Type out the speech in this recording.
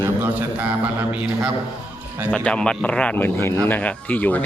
ริมดวงชะตาบารมีนะครับ ประจำวัดพระธาตุหมื่นหินนะครับที่อยู่